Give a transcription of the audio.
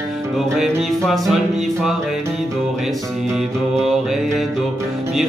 Do ré mi fa sol mi fa ré mi do ré si do ré do mi.